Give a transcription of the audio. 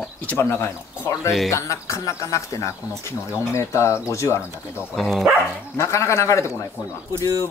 一番長いの。これがなかなかなくてな、この木の4メーター50あるんだけど、これ。なかなか流れてこない、こういうのは。流。